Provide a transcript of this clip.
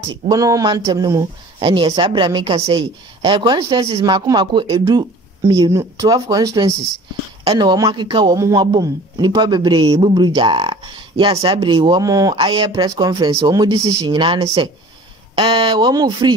Bono mantam no mu. Ɛneɛ saa berɛ a meka sɛ yi, constituencies mako mako 12, 12 constituencies, ɛna wɔn akeka wɔn ho abom, nipa bebree buburu gyaa yɛ a saa bere yi wɔn ayɛ press conference. Wɔn decision nyinaa ne sɛ wɔn firi.